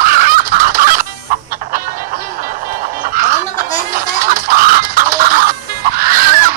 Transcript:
Ano na magkain tayo?